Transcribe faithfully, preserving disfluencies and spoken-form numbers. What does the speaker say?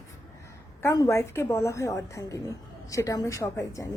কারণ ওয়াইফকে বলা হয় অর্ধাঙ্গিনী, সেটা আমরা সবাই জানি।